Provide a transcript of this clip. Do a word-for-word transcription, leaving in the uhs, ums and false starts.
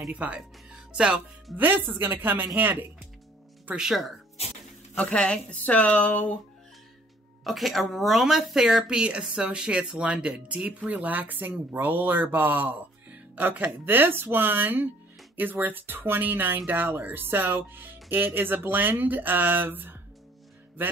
ninety-five. So this is gonna come in handy for sure. Okay, so, okay, Aromatherapy Associates London, Deep Relaxing Roller Ball. Okay, this one is worth twenty-nine dollars. So it is a blend of